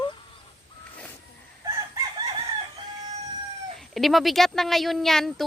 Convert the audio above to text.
Di mabigat na ngayon yan.